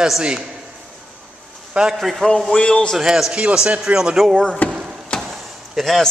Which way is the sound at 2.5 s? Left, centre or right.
Centre.